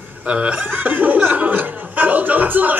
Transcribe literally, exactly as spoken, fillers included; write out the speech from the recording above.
Uh, Welcome to